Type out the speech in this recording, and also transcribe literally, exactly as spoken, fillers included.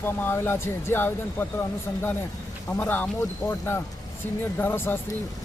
આપવામાં આવેલા છે. જે આવેદનપત્ર અનુસંધાને અમારા આમોદ કોર્ટના સિનિયર ધારાશાસ્ત્રી.